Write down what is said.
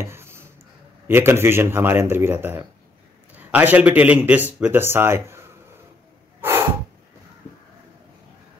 ये कंफ्यूजन हमारे अंदर भी रहता है। I shall be telling this with a sigh.